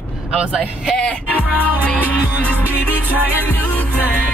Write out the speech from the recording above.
I was like, hey.